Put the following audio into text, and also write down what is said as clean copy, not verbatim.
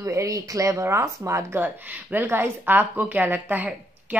Very clever, smart girl. Well guys, आपको क्या लगता है, क्या